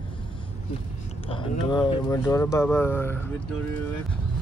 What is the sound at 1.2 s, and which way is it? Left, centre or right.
Speech, centre.